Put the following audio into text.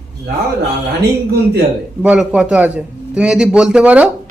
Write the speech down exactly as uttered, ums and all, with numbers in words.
Running গুনতে হবে। বলো কত আছে, তুমি যদি বলতে পারো।